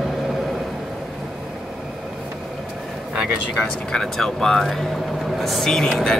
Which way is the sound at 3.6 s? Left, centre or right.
Left.